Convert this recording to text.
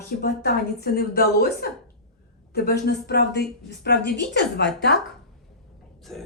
Хіба Тані це не вдалося? Тебе ж насправді справді Вітя звать, так? Це.